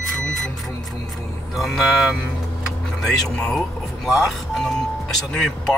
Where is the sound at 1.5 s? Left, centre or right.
Centre.